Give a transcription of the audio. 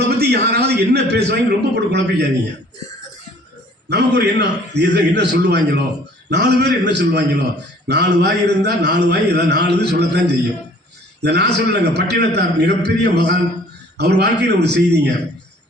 பத்தி யாராவது என்ன பேசுவாங்க ரொம்ப போட்டு குழப்பிக்காதீங்க. நமக்கு ஒரு எண்ணம், இது என்ன சொல்லுவாங்களோ, 4 பேர் என்ன சொல்லுவாங்களோ, 4 வாய் இருந்தால் 4 வாய் ஏதாவது 4 இது சொல்லத்தான் செய்யும். இதை நான் சொல்லலைங்க, பட்டினத்தார் மிகப்பெரிய மகான், அவர் வாழ்க்கையில் ஒரு செய்திங்க.